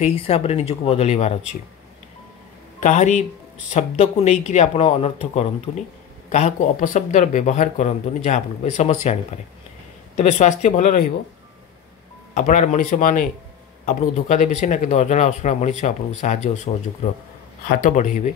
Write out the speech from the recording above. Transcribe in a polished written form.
ସେଇ ହିସାବରେ ନିଜକୁ ବଦଳାଇବାର ଅଛି। କାହାରି ଶବ୍ଦକୁ ନେଇକରି ଆପଣ ଅନର୍ଥ କରନ୍ତୁନି, କାହାକୁ ଅପଶବ୍ଦର ବ୍ୟବହାର କରନ୍ତୁନି, ଯାହା ଆପଣଙ୍କ ପାଇଁ ସମସ୍ୟା ଆଣିପାରେ। ତେବେ ସ୍ୱାସ୍ଥ୍ୟ ଭଲ ରହିବ। ଆପଣାର ମଣିଷମାନେ ଆପଣଙ୍କୁ ଧୋକା ଦେବେ ସିନା, କିନ୍ତୁ ଅଜଣା ଅଶୁଣା ମଣିଷ ଆପଣଙ୍କୁ ସାହାଯ୍ୟ ଓ ସହଯୋଗର ହାତ ବଢ଼େଇବେ।